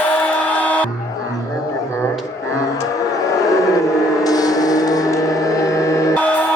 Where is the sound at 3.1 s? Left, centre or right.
Left.